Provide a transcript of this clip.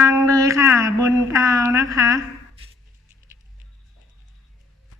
างเลยค่ะ บนกาวนะคะ